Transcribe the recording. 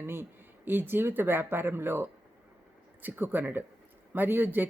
ఈ జీవిత వ్యాపారంలో చిక్కుకొనడు. మరియు.